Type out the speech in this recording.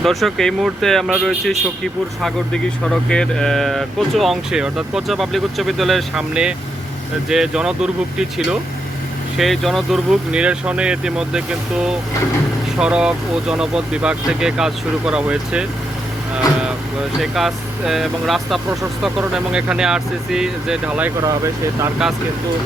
দর্শক, এই মুহূর্তে আমরা রয়েছি সখীপুর সাগরদিঘি সড়কের কচু অংশে, অর্থাৎ কচুয়া পাবলিক উচ্চ বিদ্যালয়ের সামনে যে জনদুর্ভোগটি ছিল সেই জনদুর্ভোগ নিরসনে ইতিমধ্যে কিন্তু সড়ক ও জনপথ বিভাগ থেকে কাজ শুরু করা হয়েছে। সেই কাজ এবং রাস্তা প্রশস্তকরণ এবং এখানে আরসিসি যে ঢালাই করা হবে তার কাজ কিন্তু।